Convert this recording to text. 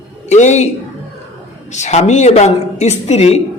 এই স্বামী এবং স্ত্রী।